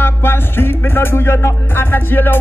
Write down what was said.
Walk on street, me no do you nothing and I jail you.